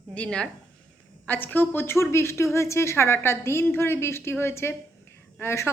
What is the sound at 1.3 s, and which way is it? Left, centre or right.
A woman's voice, left.